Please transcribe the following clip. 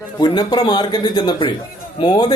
പുന്നപ്ര മാർക്കറ്റിൽ ചെന്നപ്പോഴേ മോത.